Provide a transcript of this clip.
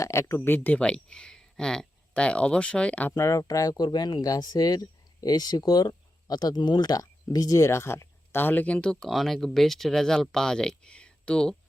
একটু বৃদ্ধি পায়। হ্যাঁ, তাই অবশ্যই আপনারাও ট্রাই করবেন গাছের এই শিকড় অর্থাৎ মূলটা ভিজিয়ে রাখার, তাহলে কিন্তু অনেক বেস্ট রেজাল্ট পাওয়া যায়। তো।